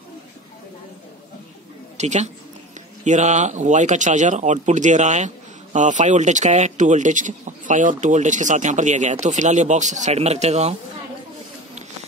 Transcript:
ठीक है, ये रहा हुआई का चार्जर, आउटपुट दे रहा है, 5 वोल्टेज का है, 2 वोल्टेज, 5 और 2 वोल्टेज के साथ यहाँ पर दिया गया है। तो फिलहाल ये बॉक्स साइड में रख देता हूँ।